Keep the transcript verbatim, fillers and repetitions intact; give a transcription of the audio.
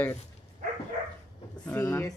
Sí, es.